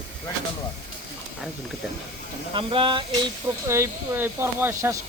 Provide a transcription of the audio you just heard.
সবাইকে ধন্যবাদ। আমরা এই পর্ব শেষ।